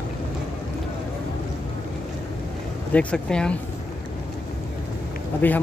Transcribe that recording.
देख सकते हैं हम अभी हम।